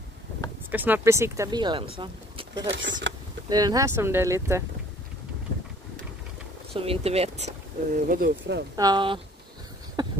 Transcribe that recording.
Ska snart besikta bilen så behövs. Det är den här som det är lite som vi inte vet. Vadå, fram? Ja.